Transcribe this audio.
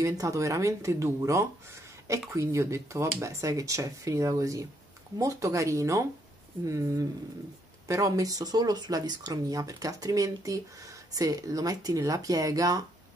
Diventato veramente duro e quindi ho detto vabbè, sai che c'è, è finita così. Molto carino, però ho messo solo sulla discromia perché altrimenti se lo metti nella piega